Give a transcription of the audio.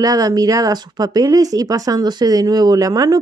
Mirada a sus papeles y pasándose de nuevo la mano.